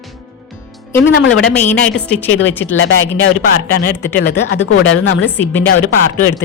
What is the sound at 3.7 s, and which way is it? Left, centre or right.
Speech, left.